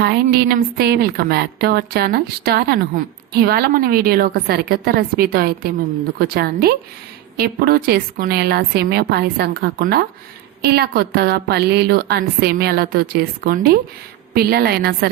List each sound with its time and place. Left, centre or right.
0.0 s a woman's voice: right